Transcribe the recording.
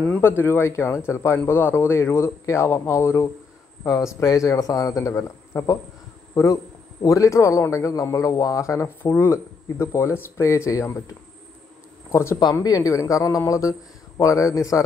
50 രൂപയ്ക്കാണ്. ചിലപ്പോൾ 50, 60, 70 ഒക്കെ ആവാം ആ ഒരു സ്പ്രേ ചെയ്യണ സാധനത്തിന്റെ വില. അപ്പോൾ ഒരു ലിറ്റർ വെള്ളം ഉണ്ടെങ്കിൽ നമ്മളുടെ വാഹനം ഫുള്ള് ഇതുപോലെ സ്പ്രേ ചെയ്യാൻ പറ്റും. കുറച്ച് പമ്പ് ചെയ്യേണ്ടി വരും, കാരണം നമ്മളത് വളരെ നിസ്സാര.